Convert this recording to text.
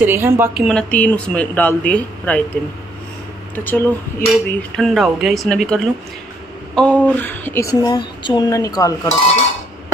रहे हैं, बाकी मैंने 3 उसमें डाल दिए रायते में। तो चलो ये भी ठंडा हो गया, इसने भी कर लूँ और इसमें चूना निकाल कर रख दूँ।